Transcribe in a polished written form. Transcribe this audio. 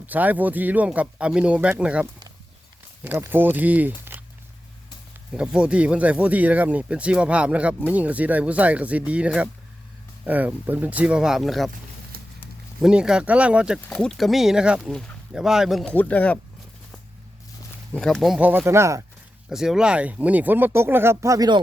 ใช้โฟทีร่วมกับอะมิโนแบ็กนะครับ นะครับโฟที นะครับโฟทีเพิ่นใส่โฟทีนะครับนี่เป็นชีวภาพนะครับมันยิ่งกสีได้ผู้ใส่กสีดีนะครับ เออเป็นชีวภาพนะครับ มันนี่ก็กำลังว่าจะขุดกระมี่นะครับนี่อย่าบ้ายเบิ่งขุดนะครับ นี่ครับผมพอวัฒนาเกษตรไร่มื้อนี้ฝนมาตกนะครับพาพี่น้อง